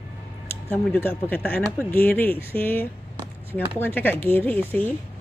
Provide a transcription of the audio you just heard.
Sama juga perkataan apa, gerek sih. Singapura kan cakap gerek sih.